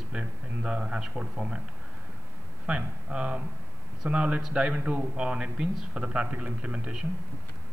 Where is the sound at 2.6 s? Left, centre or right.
Centre.